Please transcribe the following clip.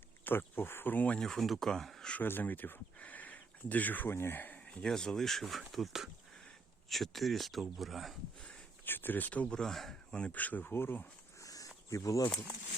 Так, по формуванню фундука, що я замітив? Діжифоні. Я залишив тут 4 стовбура. 4 стовбура, вони пішли вгору. І була